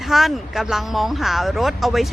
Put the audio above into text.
ท่านกำลังมองหารถเอาไว้